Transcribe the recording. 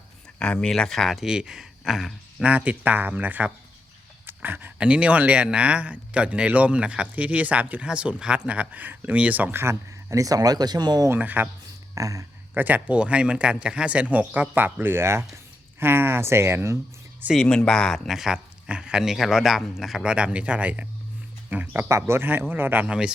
มีราคาที่ น่าติดตามนะครับ อันนี้นิวฮอลแลนด์นะ จอดอยู่ในร่มนะครับ ที่ 3.50 พัทนะครับ มี 2 คัน อันนี้ 200 กว่าชั่วโมงนะครับ ก็จัดโปรให้เหมือนกันจาก 560,000ก็ปรับเหลือ 540,000 บาทนะครับคันนี้ค่ะล้อดำนะครับล้อดำนี้เท่าไหร่ ก็ปรับลดให้โอ้ล้อดำทำไม